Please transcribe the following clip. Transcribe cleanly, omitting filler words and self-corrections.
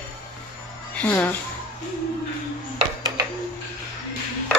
Huh.